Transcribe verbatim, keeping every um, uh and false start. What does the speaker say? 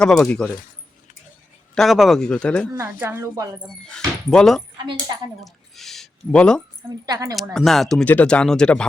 পাবা কি করে? টাকা পাবা কি করে তাহলে? না, জানলেও বলা যাবে না। বলো। আমি আজকে টাকা নেবো না। বলো। আমি টাকা নেবো না। না, তুমি যেটা জানো, যেটা।